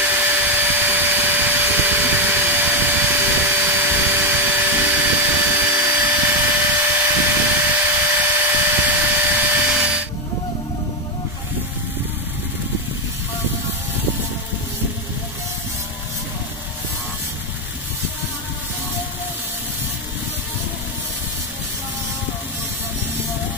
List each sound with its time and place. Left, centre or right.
0.0 s vacuum cleaner: right